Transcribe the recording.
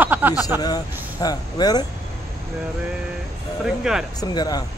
ഈശ്വര. വേറെ? വേറെ ശൃംഗാരം. ശൃംഗാരം.